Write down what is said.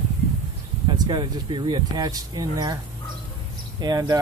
That's got to just be reattached in there. And